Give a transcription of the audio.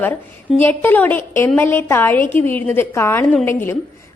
ഞെട്ടലോടെ MLA താഴേക്ക് വീഴുന്നത് കാണുന്നുണ്ടെങ്കിലും.